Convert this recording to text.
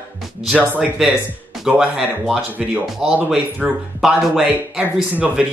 Just like this, go ahead and watch a video all the way through. By the way, every single video